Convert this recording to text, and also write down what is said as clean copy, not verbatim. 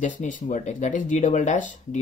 Destination vertex, that is D double dash, D.